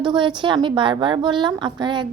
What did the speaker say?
হয়েছে। আমি বারবার বললাম, আপনারা।